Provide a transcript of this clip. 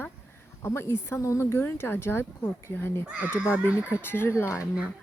Ama insan onu görünce acayip korkuyor. Hani acaba beni kaçırırlar mı?